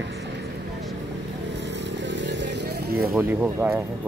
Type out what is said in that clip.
ये होली होक आया है।